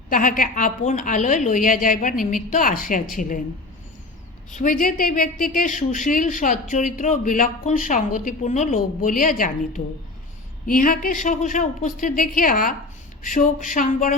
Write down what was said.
তাহাকে আপন আলোয় লইয়া যাইবার নিমিত্ত আসিয়াছিলেন। সুইজেত এই ব্যক্তিকে সুশীল, সচ্চরিত্র ও বিলক্ষণ সঙ্গতিপূর্ণ লোক বলিয়া জানিত। ইহাকে সহসা উপস্থিত দেখিয়া শোক সংবরণ।